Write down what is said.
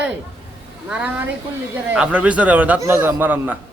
মারামারি করলি কে রে? আপনার বিচারে হবে, দাঁত মাজা মারান না।